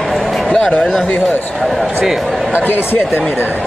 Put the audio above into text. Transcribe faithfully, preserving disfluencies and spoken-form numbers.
Claro, él nos dijo eso. Sí. Aquí hay siete, mire.